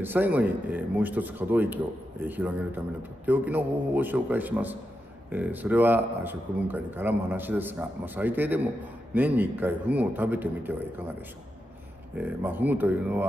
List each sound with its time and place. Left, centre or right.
0.0 s a man's voice: centre
12.2 s speech: centre